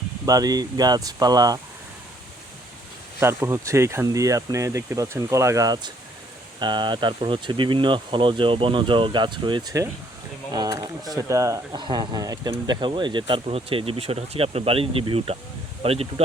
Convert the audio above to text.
বাড়ি গাছপালা, তারপর হচ্ছে এখান দিয়ে আপনি দেখতে পাচ্ছেন কলা গাছ, তারপর হচ্ছে বিভিন্ন ফলজ বনজ গাছ রয়েছে। সেটা হ্যাঁ হ্যাঁ একটা আমি দেখাবো। এই যে তারপর হচ্ছে এই যে বিষয়টা হচ্ছে কি আপনার বাড়ির যে ভিউটা, বাড়ির যে টোটাল।